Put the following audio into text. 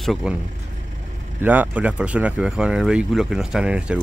Con la o las personas que viajaban en el vehículo que no están en este lugar.